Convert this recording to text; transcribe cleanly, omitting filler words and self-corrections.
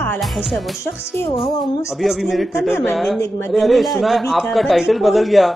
على حسابه الشخصي وهو مستسلم अभी अभी मेरे ट्विटर पे تماما للنجمة आया, अरे अरे الجميلة ديبيكا सुना है आपका टाइटल बदल गया।